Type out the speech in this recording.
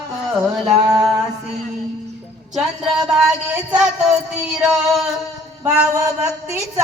कलासी. चंद्रभागेचा तो तीर, भावभक्तीचा.